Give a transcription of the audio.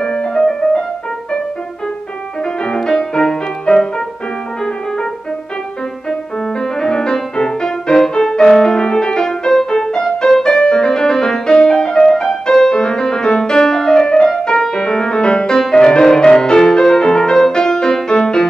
(no speech)